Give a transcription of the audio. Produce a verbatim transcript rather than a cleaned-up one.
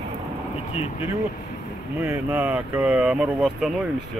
Идти вперед. Мы на Комарова остановимся.